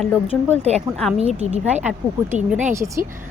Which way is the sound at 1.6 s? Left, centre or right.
Centre.